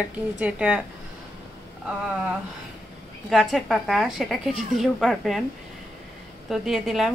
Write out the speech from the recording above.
আর কি যেটা গাছের পাতা সেটা কেটে দিলেও পারবেন। তো দিয়ে দিলাম।